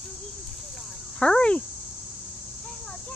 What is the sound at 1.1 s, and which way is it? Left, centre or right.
Speech, centre.